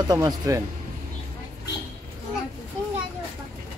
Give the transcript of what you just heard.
Thomas Train.